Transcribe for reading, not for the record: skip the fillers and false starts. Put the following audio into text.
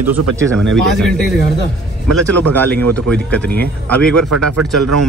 225 है, मैंने अभी देखा। 5 घंटे दिखा रहा था। मतलब चलो भगा लेंगे, वो तो कोई दिक्कत नहीं है। अभी एक बार फटाफट चल रहा हूँ।